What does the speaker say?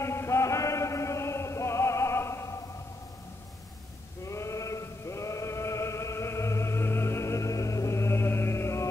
Bianca e muta. Che bella.